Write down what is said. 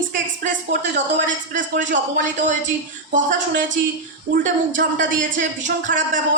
Express করতে যতবার express করেছি অপমানিত হয়েছি, কথা শুনেছি, উল্টে মুখ ঝামটা দিয়েছে, ভীষণ খারাপ ব্যবহার।